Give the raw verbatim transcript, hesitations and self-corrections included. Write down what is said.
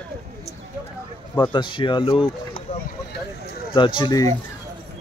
Batasia Loop, Darjeeling.